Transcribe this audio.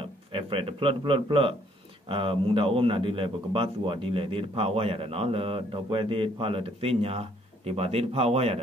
Effect တဖျၢၣ်တဖျၢၣ်တဖျၢၣ် မူဒါအိၣ်မနုၤဒ်လဲၣ် ပကဘၣ်သူအီၤဒ်လဲၣ်သ့ၣ်တဖၣ်အဂီၢ်ယၤဒီးနီၤ, လၢဒီပုၢ်ဝဲၢ်သ့ၣ်တဖၣ်လၢတသ့ၣ်ညါဒံးဘၣ်သ့ၣ်တဖၣ်အဂီၢ်ယၤဒီး